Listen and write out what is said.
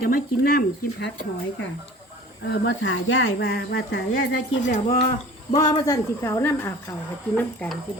จะมากินน้ำกินผัดหอยค่ะ เออบ่ถ่ายายว่าถ่ายายถ้าคลิปแล้วบ่ว่าสั่นสิเขาน้ำอาบเขาก็กินน้ำกันสิ